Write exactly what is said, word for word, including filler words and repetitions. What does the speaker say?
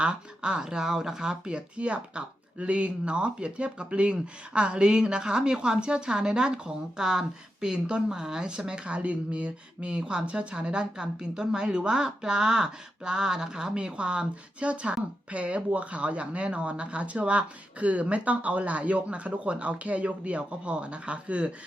อ่าเรานะคะเปรียบเทียบกับลิงเนาะเปรียบเทียบกับลิงอ่ะลิงนะคะมีความเชี่ยวชาญในด้านของการปีนต้นไม้ใช่ไหมคะลิงมีมีความเชี่ยวชาญในด้านการปีนต้นไม้หรือว่าปลาปลานะคะมีความเชี่ยวชาญแพ้บัวขาวอย่างแน่นอนนะคะ เชื่อว่าคือไม่ต้องเอาหลายยกนะคะ ทุกคนเอาแค่ยกเดียวก็พอนะคะ คือ